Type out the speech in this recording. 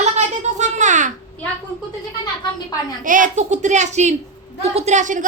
मला काय ते तर सांग ना. या कुत्र्याचे काय ना, थांब मी पाणी आणते. ए, तू कुत्री अशीन, तू कुत्री अशीन.